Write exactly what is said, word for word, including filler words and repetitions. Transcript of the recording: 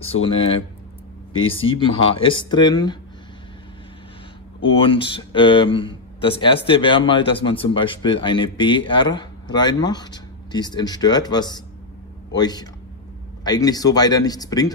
So eine B sieben H S drin. Und ähm, das erste wäre mal, dass man zum Beispiel eine B R reinmacht. Die ist entstört, was euch eigentlich so weiter nichts bringt.